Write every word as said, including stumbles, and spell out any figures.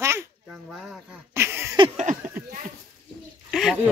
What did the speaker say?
คะ จังว่าค่ะ